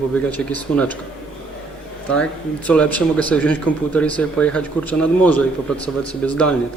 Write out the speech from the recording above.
Pobiegać jakieś słoneczko. Tak? Co lepsze, mogę sobie wziąć komputer i sobie pojechać, kurczę, nad morze i popracować sobie zdalnie.